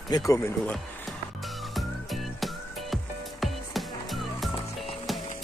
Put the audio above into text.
Jako minule.